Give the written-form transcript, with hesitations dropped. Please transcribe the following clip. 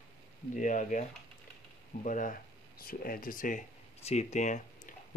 ये आ गया बड़ा, जैसे सीते हैं।